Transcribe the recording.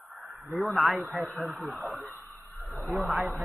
没有哪一台车是最好的，没有哪一台。